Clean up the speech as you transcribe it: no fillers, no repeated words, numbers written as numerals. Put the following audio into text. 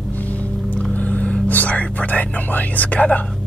Sorry for that noise. Got a